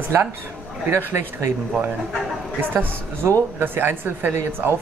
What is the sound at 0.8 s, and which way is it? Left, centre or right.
Speech, right.